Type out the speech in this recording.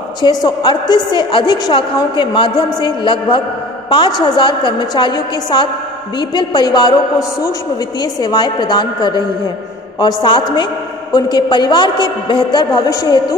638 से अधिक शाखाओं के माध्यम से लगभग 5000 कर्मचारियों के साथ बीपीएल परिवारों को सूक्ष्म वित्तीय सेवाएं प्रदान कर रही है और साथ में उनके परिवार के बेहतर भविष्य हेतु।